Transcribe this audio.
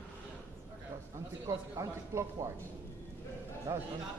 Yeah. Okay. That's anti-clockwise. That's